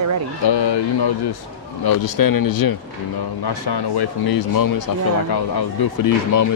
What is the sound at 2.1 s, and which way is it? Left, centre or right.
Speech, left.